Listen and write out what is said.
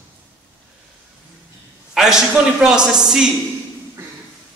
A e shikoni pra se si?